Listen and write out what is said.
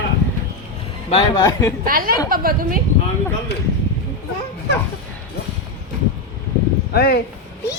Bye bye. चालले का बाबा तुम्ही? अय.